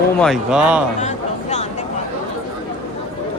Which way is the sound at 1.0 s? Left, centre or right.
Left.